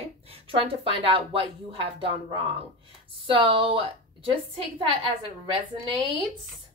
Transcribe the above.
Trying to find out what you have done wrong. So just take that as it resonates.